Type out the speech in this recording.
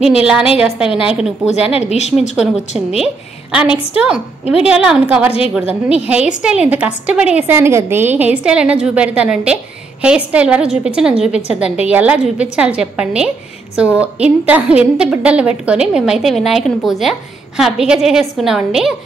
నేను ఇలానే చేస్తాను వినాయకుని పూజ అని అది భీష్మించుకొని కూర్చుంది. ఆ నెక్స్ట్ వీడియోలో ఆమెను కవర్ చేయకూడదు. నీ హెయిర్ స్టైల్ ఇంత కష్టపడి వేసాను కదా, హెయిర్ స్టైల్ అయినా చూపెడతానంటే హెయిర్ స్టైల్ వరకు చూపించి నన్ను చూపించద్దంటే ఎలా చూపించాలి చెప్పండి. సో ఇంత వింత బిడ్డల్ని పెట్టుకొని మేమైతే వినాయకుని పూజ హ్యాపీగా చేసేసుకున్నామండి.